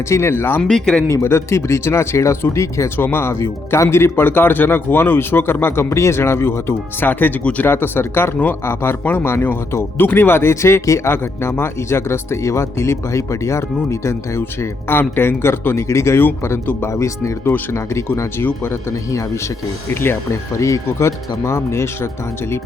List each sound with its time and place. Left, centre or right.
0.1 s speech: left
0.6 s speech: centre
1.0 s speech: left
3.0 s speech: left
7.7 s speech: left
10.5 s speech: left
11.1 s speech: left
20.6 s speech: left